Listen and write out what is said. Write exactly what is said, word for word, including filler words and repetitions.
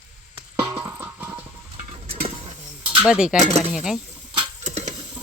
બધી કાઢવાની હે કઈ.